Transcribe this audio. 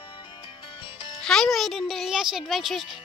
Hi, Raiden Elias Adventures.